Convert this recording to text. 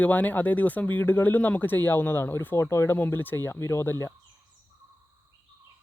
ഭഗവാനെ അതേ ദിവസം വീടുകളിലും നമുക്ക് ചെയ്യാവുന്നതാണ്. ഒരു ഫോട്ടോയുടെ മുമ്പിൽ ചെയ്യാം, വിരോധമില്ല.